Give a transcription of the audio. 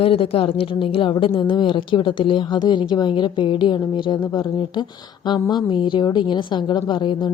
ഇതൊക്കെ അറിഞ്ഞിട്ടുണ്ടെങ്കിൽ അവിടെ നിന്നും ഇറക്കി വിടത്തില്ലേ, അതും എനിക്ക് ഭയങ്കര പേടിയാണ് മീര എന്ന് പറഞ്ഞിട്ട് അമ്മ മീരയോട് ഇങ്ങനെ സങ്കടം പറയുന്നുണ്ട്.